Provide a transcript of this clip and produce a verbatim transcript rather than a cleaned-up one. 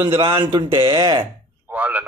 రా అంటుంటే. వాళ్ళ.